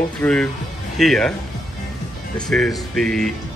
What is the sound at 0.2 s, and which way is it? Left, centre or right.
Speech, centre.